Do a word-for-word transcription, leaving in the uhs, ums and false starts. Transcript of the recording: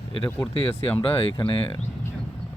এটা করতেই আছি আমরা এখানে।